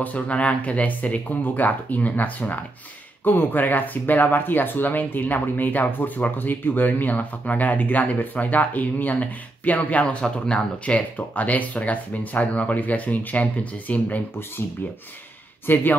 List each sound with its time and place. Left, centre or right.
0.0 s speech: left
10.2 s speech: centre
11.0 s speech: left
15.6 s speech: left